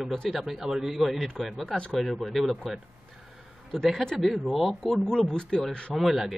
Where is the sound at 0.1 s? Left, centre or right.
Centre.